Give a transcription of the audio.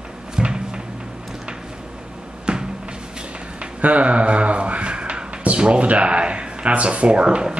Oh, let's roll the die. That's a 4.